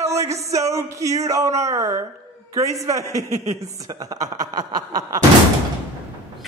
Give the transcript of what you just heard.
That looks so cute on her. Grace face.